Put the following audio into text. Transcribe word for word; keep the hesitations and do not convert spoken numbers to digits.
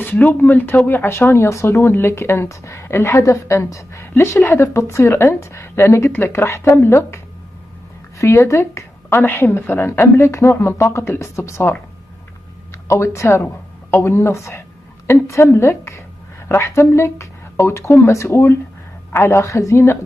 أسلوب ملتوي عشان يصلون لك أنت. الهدف أنت. ليش الهدف بتصير أنت؟ لأن قلت لك راح تملك في يدك. أنا الحين مثلا أملك نوع من طاقة الاستبصار أو التارو أو النصح. أنت تملك، راح تملك أو تكون مسؤول على خزينة.